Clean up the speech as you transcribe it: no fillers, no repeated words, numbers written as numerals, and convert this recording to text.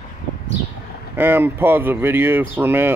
And pause the video for a minute.